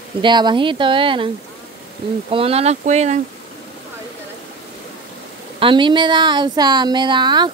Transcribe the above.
De abajito eran. Como no las cuidan. A mí me da, o sea, me da asco.